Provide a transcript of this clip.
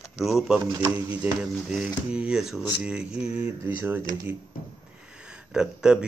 రూపం దేహి జయం దేహి యశో దేహి ద్విషో జహి. రక్త.